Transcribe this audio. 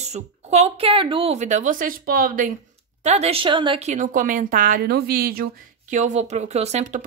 Qualquer dúvida, vocês podem tá deixando aqui no comentário, no vídeo, que eu sempre tô.